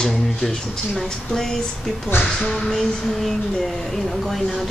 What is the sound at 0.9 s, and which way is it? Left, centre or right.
Speech, centre.